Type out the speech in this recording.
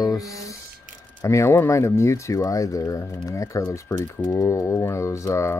I mean, I wouldn't mind a Mewtwo either. I mean, that card looks pretty cool. Or one of those